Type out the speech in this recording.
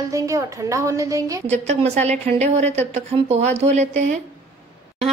देंगे और ठंडा होने देंगे। जब तक मसाले ठंडे हो रहे तब तक हम पोहा धो लेते हैं। यहाँ।